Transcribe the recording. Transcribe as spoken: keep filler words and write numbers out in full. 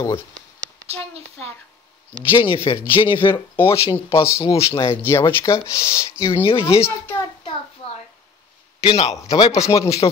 Зовут? Дженнифер. Дженнифер. Дженнифер очень послушная девочка. И у нее есть пенал. Давай посмотрим, что.